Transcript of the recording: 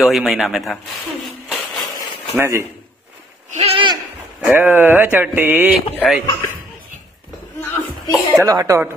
वही महीना में था ना जी। ए छोटी, चलो हटो हटो।